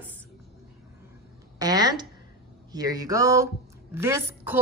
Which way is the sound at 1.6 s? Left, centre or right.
Centre.